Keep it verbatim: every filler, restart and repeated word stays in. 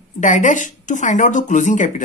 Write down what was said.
Dash to find out the closing capital.